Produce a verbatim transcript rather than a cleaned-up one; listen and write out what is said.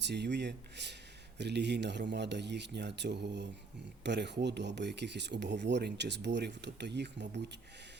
Ініціює релігійна громада їхня цього переходу або якихось обговорень чи зборів, тобто їх, мабуть,